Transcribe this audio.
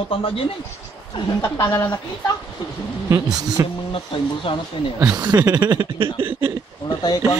Tanda dyan eh. Tatana na nakita. Hindi mo na tayo, bulsa na ito eh. Wala tayo.